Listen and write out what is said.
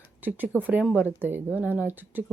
ಚಿಕ್ಕ ಚಿಕ್ಕ ಫ್ರೇಮ್ ಬರುತ್ತೆ ಇದು. ನಾನು ಆ ಚಿಕ್ಕ ಚಿಕ್ಕ.